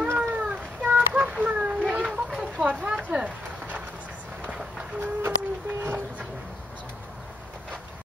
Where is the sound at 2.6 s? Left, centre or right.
Right.